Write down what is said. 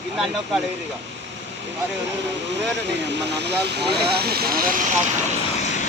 గిన్నె అన్న ఒక్క అడిగిరిగా. మరి నన్ను.